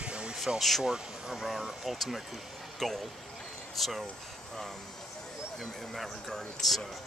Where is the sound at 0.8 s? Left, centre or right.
Centre.